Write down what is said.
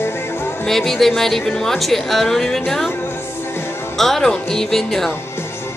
Maybe they might even watch it. I don't even know. I don't even know.